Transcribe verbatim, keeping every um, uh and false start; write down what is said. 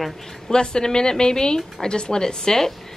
Less than a minute maybe. I just let it sit.